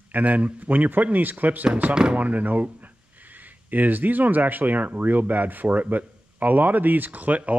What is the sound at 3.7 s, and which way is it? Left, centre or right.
Speech, right.